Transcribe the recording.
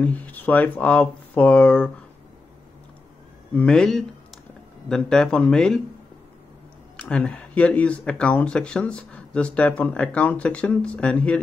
Swipe up for mail, then tap on mail, and here is account sections. Just tap on account sections, and here